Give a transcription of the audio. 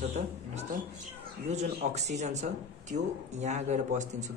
त हेर्नुहोस् त, यो जुन अक्सिजन छ त्यो यहाँ गएर बस्दिन्छ।